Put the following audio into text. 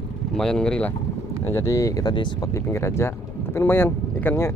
Lumayan ngeri lah. Nah, jadi kita di spot di pinggir aja. Tapi lumayan ikannya.